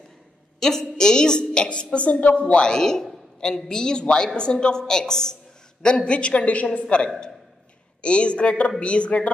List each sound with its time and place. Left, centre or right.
0.6 s a woman's voice: centre; by 2.7 s left
2.7 s a man's voice: centre; by 6.8 s left
6.8 s a woman's voice: left